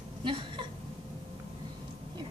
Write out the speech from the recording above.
Here.